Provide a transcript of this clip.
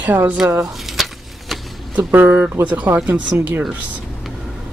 Has the bird with a clock and some gears.